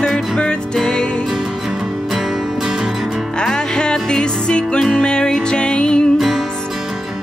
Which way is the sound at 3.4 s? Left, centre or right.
Centre.